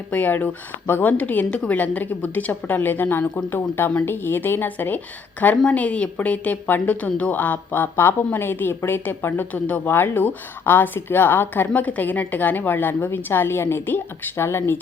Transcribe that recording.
ఏమైపోయాడు, భగవంతుడు ఎందుకు వీళ్ళందరికీ బుద్ధి చెప్పడం లేదని అనుకుంటూ ఉంటామండి. ఏదైనా సరే కర్మ అనేది ఎప్పుడైతే పండుతుందో, ఆ పాపం అనేది ఎప్పుడైతే పండుతుందో వాళ్ళు ఆ కర్మకి తగినట్టుగానే వాళ్ళు అనుభవించాలి అనేది అక్షరాల నిజం.